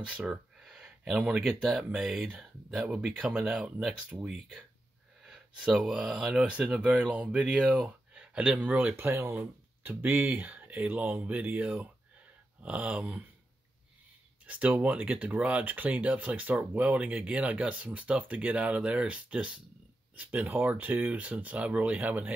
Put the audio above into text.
And I'm going to get that made. That will be coming out next week. So I know it's in a very long video. I didn't really plan on it to be a long video. Still wanting to get the garage cleaned up so I can start welding again. I got some stuff to get out of there. It's been hard to since I really haven't